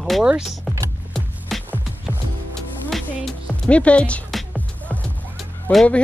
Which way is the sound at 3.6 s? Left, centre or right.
Centre.